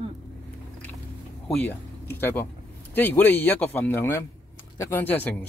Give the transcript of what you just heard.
好熱啊！啲雞波，即係如果你以一個份量咧，一個人真係食唔。